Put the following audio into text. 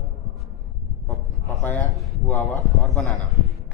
Papaya, guava और बनाना।